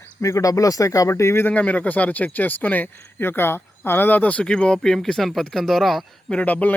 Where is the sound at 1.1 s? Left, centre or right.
Left.